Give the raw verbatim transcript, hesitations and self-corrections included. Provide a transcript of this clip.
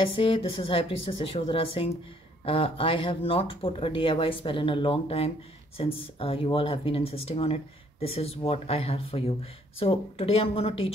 I say this is High Priestess Yashodhara Singh. Uh, I have not put a D I Y spell in a long time since uh, you all have been insisting on it. This is what I have for you. So today I'm going to teach